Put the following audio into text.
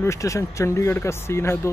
Railway station Chandigarh का scene है।